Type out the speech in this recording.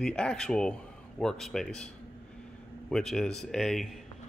The actual workspace, which is a